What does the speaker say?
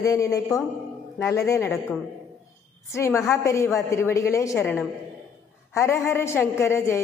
நினைப்போம், நல்லதே நடக்கும். ஸ்ரீ மகாபெரியவா திருவடிகளே சரணம். ஹரஹர சங்கர ஜெய.